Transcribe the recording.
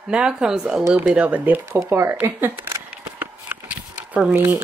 Now comes a little bit of a difficult part for me.